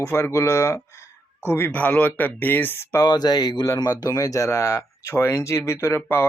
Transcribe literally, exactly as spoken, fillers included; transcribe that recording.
উফারগুলো খুবই ভালো একটা বেস পাওয়া যায় এগুলার মাধ্যমে। যারা ছয় ইঞ্চির ভিতরে পাওয়ার।